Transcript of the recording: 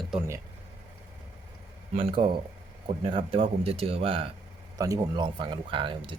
ต้นเนี่ย มันก็กดนะครับ แต่ว่าผมจะเจอว่าตอนที่ผมลองฟังกับลูกค้าเนี่ยผมจะ